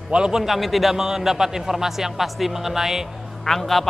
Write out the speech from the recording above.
Walaupun kami tidak mendapat informasi yang pasti mengenai angka.